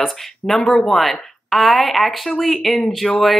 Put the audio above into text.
Number one, I actually enjoy